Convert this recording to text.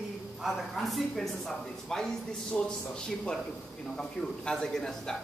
Are the consequences of this? Why is this so cheaper to compute as against that?